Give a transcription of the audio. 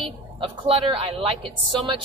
Of clutter. I like it so much.